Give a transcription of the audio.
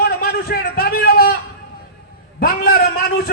মানুষের দাবি দেওয়া, বাংলার মানুষ।